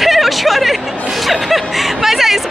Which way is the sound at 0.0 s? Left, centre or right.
Centre.